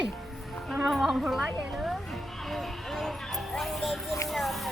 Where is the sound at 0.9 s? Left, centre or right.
Centre.